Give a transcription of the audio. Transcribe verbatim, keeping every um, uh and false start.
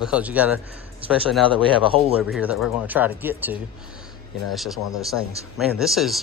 Because you gotta, especially now that we have a hole over here that we're gonna try to get to, you know, it's just one of those things. Man, this is